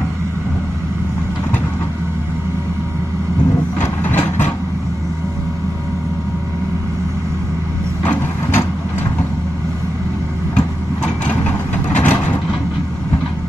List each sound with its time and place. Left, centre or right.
3.8 s vehicle: left
8.0 s vehicle: centre
11.2 s vehicle: centre